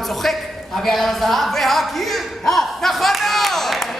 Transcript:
צוחק, אבי על הזהב והקיר? נכון מאוד!